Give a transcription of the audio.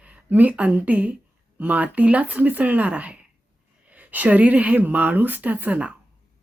मी अंती मातीलाच मिसळणार आहे. शरीर हे माणूस त्याचं नाव.